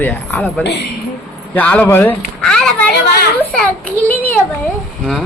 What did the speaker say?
ஆளை பாரு, ஆளை பாரு. ஆளை பாரு, கிளிய பாரு.